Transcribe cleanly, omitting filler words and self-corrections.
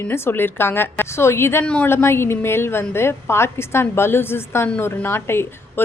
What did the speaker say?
சொல்லியிருக்காங்க. ஸோ இதன் மூலமாக இனிமேல் வந்து பாகிஸ்தான் பலூசிஸ்தான் ஒரு நாட்டை ஒரு